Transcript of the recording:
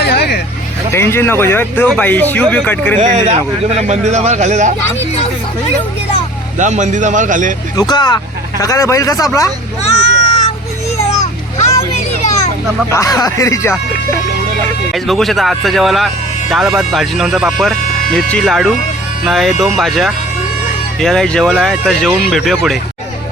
Tension नको जेव्हा तो बाई शिव बी कट करेन, टेन्शन नको. मंदीचा माल खाले जा जा, मंदीचा माल खाले. उका सकाळी बैल कसा आपला? हा, मेरी जान. गाईज, बघू शकता आजचा जेवायला डाळ भात, भाजी, लोणचा पापड, मिरची, लाडू नाही दोन भाज्या. या काही जेवायला आहे, तर जेवून भेटूया पुढे.